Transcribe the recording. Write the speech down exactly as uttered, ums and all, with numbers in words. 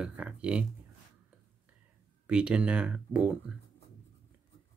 Khác gì pi trên bốn.